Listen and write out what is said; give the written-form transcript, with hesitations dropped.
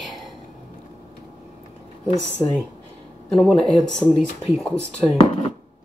Let's see. And I want to add some of these pickles too.